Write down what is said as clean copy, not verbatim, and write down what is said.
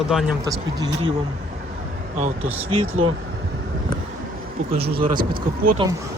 Складанням та з підігрівом, автосвітло. Покажу зараз під капотом.